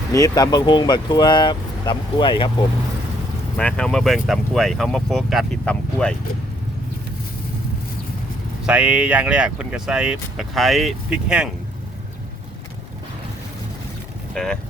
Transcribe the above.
มีตำบักฮุงบักทั่วตำกล้วยครับผม มาเฮามาเบิ่งตำกล้วยเฮามาโฟกัสที่ตำกล้วย ใส่อย่างแรกเพิ่นก็ใส่ตะไคร้พริกแห้ง นะ